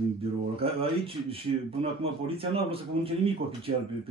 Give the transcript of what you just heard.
Biroul. Că aici și până acum poliția n-a vrut să comunice nimic oficial pe